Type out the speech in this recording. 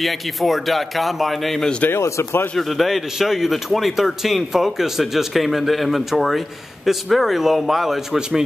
YankeeFord.com. My name is Dale. It's a pleasure today to show you the 2013 Focus that just came into inventory. It's very low mileage, which means